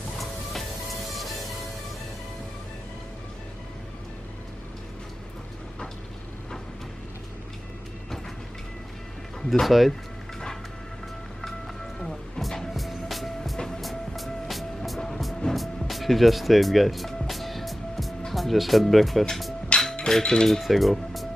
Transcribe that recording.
This side. She just stayed, guys. She just had breakfast 30 minutes ago.